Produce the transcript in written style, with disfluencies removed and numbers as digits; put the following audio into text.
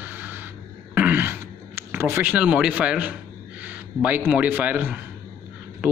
Professional modifier, bike modifier.